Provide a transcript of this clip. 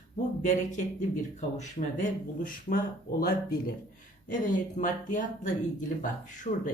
Bu bereketli bir kavuşma ve buluşma olabilir. Evet, maddiyatla ilgili bak şurada.